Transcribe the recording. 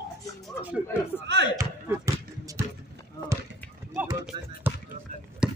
Ay!